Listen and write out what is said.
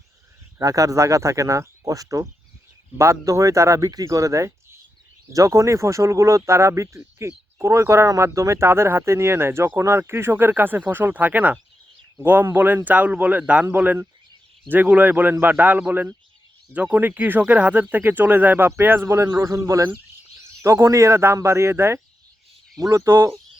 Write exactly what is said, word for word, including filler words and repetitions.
রাখার জায়গা থাকে না, কষ্ট, বাধ্য হয়ে তারা বিক্রি করে দেয়। যখনই ফসলগুলো তারা বিক্রি ক্রয় করার মাধ্যমে তাদের হাতে নিয়ে নেয়, যখন আর কৃষকের কাছে ফসল থাকে না, গম বলেন, চাউল বলেন, ধান বলেন, যেগুলোই বলেন বা ডাল বলেন, যখনই কৃষকের হাতের থেকে চলে যায় বা পেঁয়াজ বলেন, রসুন বলেন, তখনই এরা দাম বাড়িয়ে দেয়। মূলত।